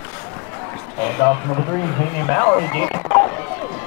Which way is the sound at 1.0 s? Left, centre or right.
Left.